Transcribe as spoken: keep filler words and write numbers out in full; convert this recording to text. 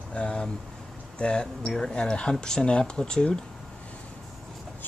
Um, that we are at a hundred percent amplitude.